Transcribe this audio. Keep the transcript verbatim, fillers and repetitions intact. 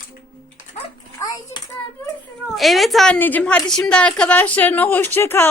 Bak ayıcıklar bir sürü oldu. Evet anneciğim, hadi şimdi arkadaşlarına hoşça kal.